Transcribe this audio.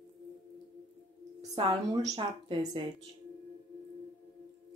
Psalmul 70.